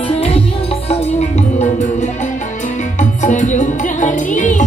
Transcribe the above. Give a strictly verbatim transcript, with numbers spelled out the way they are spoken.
Senyum-senyum dulu, senyum dari.